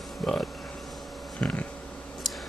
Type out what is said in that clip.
But.